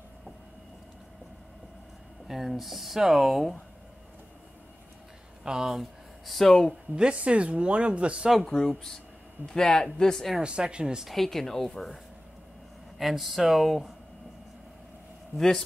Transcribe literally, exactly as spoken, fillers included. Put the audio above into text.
And so, um, so this is one of the subgroups that this intersection is taken over. And so this